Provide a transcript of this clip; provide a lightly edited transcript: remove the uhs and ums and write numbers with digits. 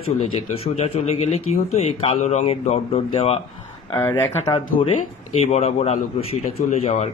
চলে যেত। সোজা চলে গেলে কি হতো, এই কালো রঙের ডট ডট দেওয়া রেখাটা ধরে এই বরাবর আলোক রশ্মিটা চলে যাওয়ার।